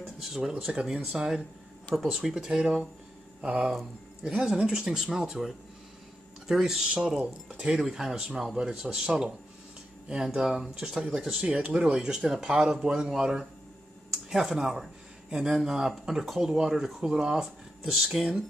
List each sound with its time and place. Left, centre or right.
0.0 s a sound: centre
0.5 s speech: centre
11.5 s speech: centre